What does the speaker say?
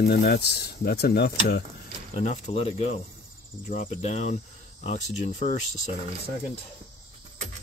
And then that's enough to let it go. Drop it down, oxygen first, acetylene second.